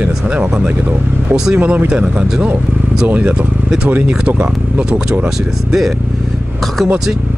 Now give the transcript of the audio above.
いうんですかね、わかんないけど、お吸い物みたいな感じの雑煮だと。で、鶏肉とかの特徴らしいです。で、角餅。